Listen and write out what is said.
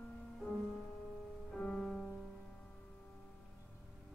(no speech)